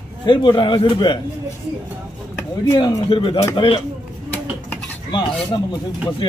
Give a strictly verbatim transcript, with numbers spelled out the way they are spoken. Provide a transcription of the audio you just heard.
செருப்பு ஓட்டுறாங்களா? செருப்பு அது வெட்டியாங்க. செருப்பு தலை தலையில். அம்மா, அதை தான் நம்ம செருப்பு ஃபஸ்ட்டு.